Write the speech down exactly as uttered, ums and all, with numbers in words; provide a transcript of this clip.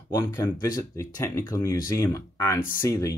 One can visit the Technical Museum and see the